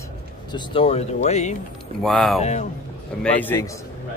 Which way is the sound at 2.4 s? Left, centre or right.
Left.